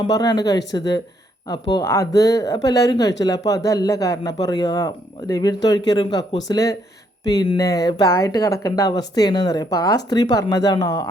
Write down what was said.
സാമ്പാറാണ് കഴിച്ചത്. അപ്പോൾ എല്ലാവരും കഴിച്ചല്ലോ. അപ്പോൾ അതല്ല കാരണം. അപ്പോൾ അറിയോ, രവി എടുത്ത് ഒഴിക്കറിയും കക്കൂസിൽ പിന്നെ പായിട്ട് കിടക്കേണ്ട അവസ്ഥയാണെന്ന് പറയും. അപ്പോൾ ആ സ്ത്രീ പറഞ്ഞതാണോ?